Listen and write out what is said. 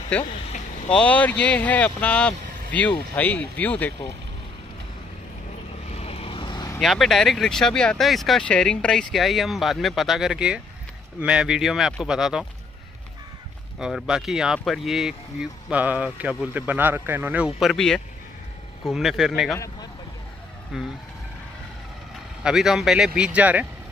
सकते हो। और ये है अपना व्यू, भाई व्यू देखो। यहाँ पे डायरेक्ट रिक्शा भी आता है। इसका शेयरिंग प्राइस क्या है ये हम बाद में पता करके मैं वीडियो में आपको बताता हूँ। और बाकी यहाँ पर ये एक व्यू, क्या बोलते बना रखा है इन्होंने, ऊपर भी है घूमने फिरने का। अभी तो हम पहले बीच जा रहे हैं।